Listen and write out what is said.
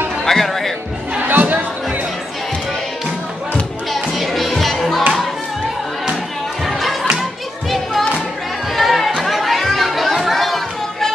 I got it right here. No, there's three of them.